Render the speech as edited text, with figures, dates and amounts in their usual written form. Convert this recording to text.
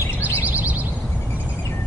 (no speech)